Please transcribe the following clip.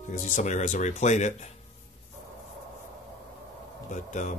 You can see somebody who has already played it. But